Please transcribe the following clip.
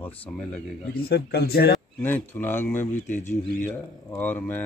बहुत समय लगेगा। सर कल से नहीं, थुनाग में भी तेजी हुई है और मैं।